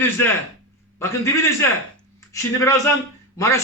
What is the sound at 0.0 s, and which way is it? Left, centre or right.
A man's voice, centre.